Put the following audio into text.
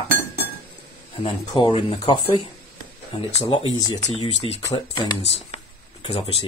And then pour in the coffee. And it's a lot easier to use these clip things because obviously